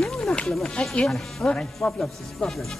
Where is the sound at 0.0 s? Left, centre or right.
Centre.